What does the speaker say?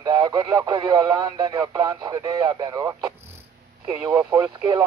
Good luck with your land and your plants today, Ben. Over. Okay, you were full scale.